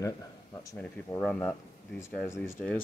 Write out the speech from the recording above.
Not too many people run these guys these days.